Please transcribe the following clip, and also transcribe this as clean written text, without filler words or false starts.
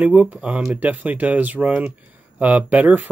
Whoop. It definitely does run better.